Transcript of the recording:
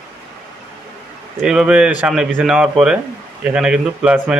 এইভাবে সামনে পিছিয়ে নেওয়ার পরে এখানে কিন্তু প্লাস মাইনাস।